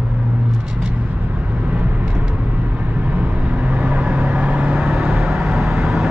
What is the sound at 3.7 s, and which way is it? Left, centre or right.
Vehicle, right.